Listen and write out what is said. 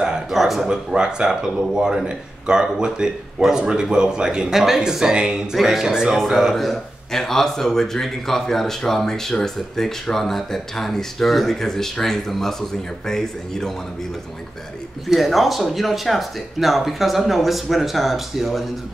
Gargle with peroxide, put a little water in it, gargle with it. Works really well with like getting coffee stains, baking soda. Yeah. And also with drinking coffee out of straw, make sure it's a thick straw, not that tiny stir, because it strains the muscles in your face and you don't want to be looking like that either. Yeah, and also, you know, chapstick. Now, because I know it's wintertime still and